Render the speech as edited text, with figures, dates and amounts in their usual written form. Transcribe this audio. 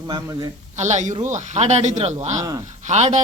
ಮಾಮೂಲಿ. ಅಲ್ಲ, ಇವರು ಹಾಡಾಡಿದ್ರಲ್ವಾ? ಹಾಡ.